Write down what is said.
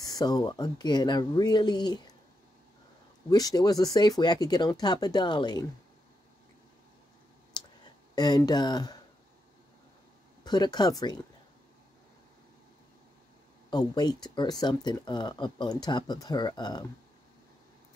So again, I really wish there was a safe way I could get on top of Darling and put a covering, a weight or something up on top of her.